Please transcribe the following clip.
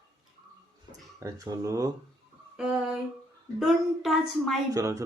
আরে চলো। এই, don't touch my. চলো।